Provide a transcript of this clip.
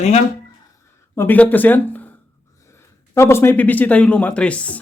Hingal. Mabigat kasi yan. Tapos may PVC tayong luma, 3.